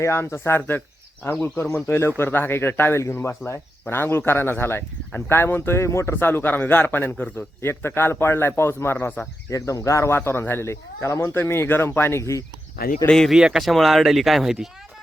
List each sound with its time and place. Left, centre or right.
0.0 s speech: left
6.1 s a man's voice: left
9.5 s speech: left
12.2 s speech: left
13.1 s speech: centre
13.3 s speech: centre